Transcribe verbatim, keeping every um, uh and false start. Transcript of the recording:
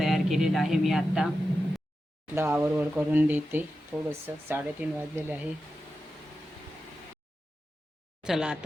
तयार केलेलं आहे मी आता. आवरवर करून देते थोडंसं. साडेतीन वाजलेले आहे. चला आता.